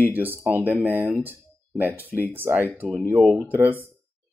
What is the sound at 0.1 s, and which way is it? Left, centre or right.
Speech, right.